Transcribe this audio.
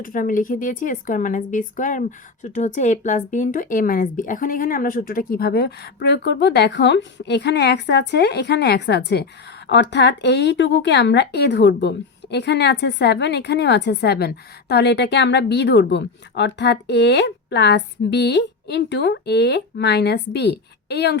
সূত্রটা আমি লিখে দিয়েছি, a square minus b square, সূত্র হচ্ছে a plus b into a minus b। এখন এখানে আমরা সূত্রটা কিভাবে প্রয়োগ করব? দেখো, এখানে এক্স আছে, এখানে এক্স আছে, অর্থাৎ এইটুকুকে আমরা এ ধরবো। এখানে আছে 7, এখানেও আছে 7, তাহলে এটাকে আমরা বি ধরবো, অর্থাৎ a plus b into a minus b। এই অংশ।